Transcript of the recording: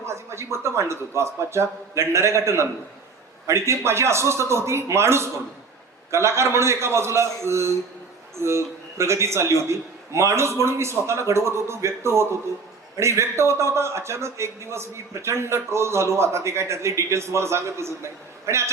माझी माझी मतं मांडत होतो आसपासच्या घडणाऱ्या घटनांवर आणि ते माझी अस्वस्थता होती माणूस म्हणून. कलाकार म्हणून एका बाजूला प्रगती चालली होती, माणूस म्हणून मी स्वतःला घडवत होतो, व्यक्त होत होतो. आणि व्यक्त होता होता अचानक एक दिवस मी प्रचंड ट्रोल झालो. आता ते काय त्यातले डिटेल्स तुम्हाला सांगत बसत नाही. आणि अचानक.